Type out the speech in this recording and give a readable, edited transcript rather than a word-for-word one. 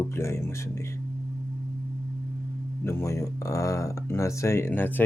Вдупляємось у них. Думаю, а на цей.